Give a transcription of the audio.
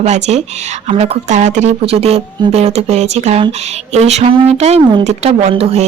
বাজে। আমরা খুব তাড়াতাড়ি পুজো দিয়ে বেরোতে পেরেছি, কারণ এই সময়টায় মন্দিরটা বন্ধ হয়ে।